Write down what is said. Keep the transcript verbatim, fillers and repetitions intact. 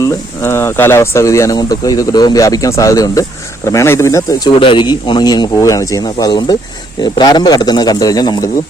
കാലാവസ്ഥാ വ്യതിയാനം കൊണ്ടൊക്കെ ഇത് രോഗം വ്യാപിക്കാൻ സാധ്യതയുണ്ട്. ക്രമേണ ഇത് പിന്നെ ചുവട് അഴുകി ഉണങ്ങി അങ്ങ് പോവുകയാണ് ചെയ്യുന്നത്. അപ്പോൾ അതുകൊണ്ട് പ്രാരംഭ ഘട്ടത്തിൽ തന്നെ കണ്ടു കഴിഞ്ഞാൽ നമ്മളിത്.